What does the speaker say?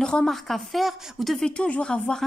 Une remarque à faire, vous devez toujours avoir.